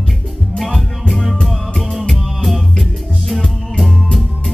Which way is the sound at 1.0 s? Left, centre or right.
Centre.